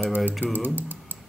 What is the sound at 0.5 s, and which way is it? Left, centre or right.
Speech, right.